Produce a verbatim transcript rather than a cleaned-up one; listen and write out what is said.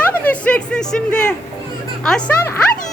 Mı düşeceksin şimdi? Aşağı. Ay!